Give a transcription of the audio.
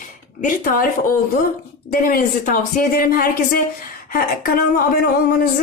Bir tarif oldu. Denemenizi tavsiye ederim herkese. Kanalıma abone olmanızı.